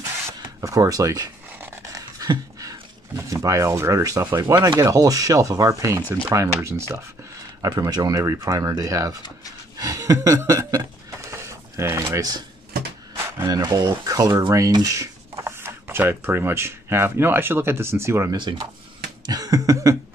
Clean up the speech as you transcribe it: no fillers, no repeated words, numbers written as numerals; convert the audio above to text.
Of course, like, you can buy all their other stuff. Like, why not get a whole shelf of our paints and primers and stuff? I pretty much own every primer they have. Anyways, and then a whole color range, which I pretty much have. You know, I should look at this and see what I'm missing.